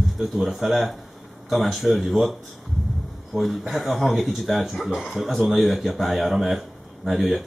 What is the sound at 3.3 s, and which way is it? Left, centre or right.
Speech, centre.